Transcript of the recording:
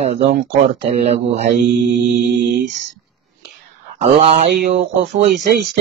Adoon qoorta lagu hays. Allahayow qof weysaysta.